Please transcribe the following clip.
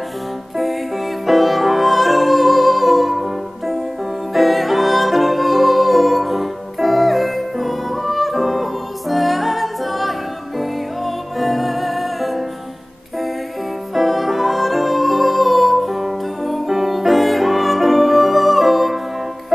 Che farò? Dove andrò? Che farò senza il mio ben? Che farò? Dove andrò?